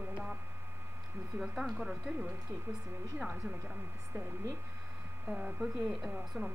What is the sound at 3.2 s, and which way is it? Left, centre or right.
Speech, centre.